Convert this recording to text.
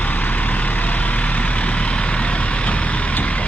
(no speech)